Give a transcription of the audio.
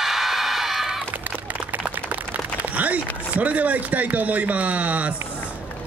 はい、それでは行きたいと思います。